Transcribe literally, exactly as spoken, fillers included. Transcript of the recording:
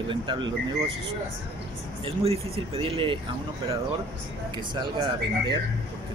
Rentables los negocios. Es muy difícil pedirle a un operador que salga a vender porque